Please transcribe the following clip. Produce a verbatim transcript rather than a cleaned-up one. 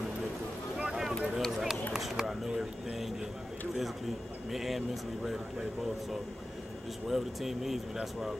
The nickel, I do whatever. I just make sure I know everything and physically and mentally ready to play both. So just wherever the team needs me, that's where I'll